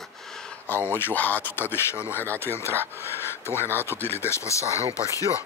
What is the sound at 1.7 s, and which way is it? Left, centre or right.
Speech, left.